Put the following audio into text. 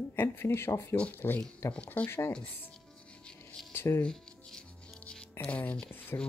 And finish off your 3 double crochets. 2 and 3.